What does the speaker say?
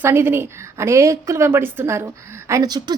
సన్నిధిని అనేకులు వెంబడిస్తున్నారు. ఆయన చుట్టూ.